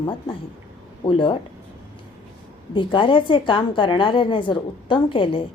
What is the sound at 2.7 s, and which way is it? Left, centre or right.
A woman's voice, left.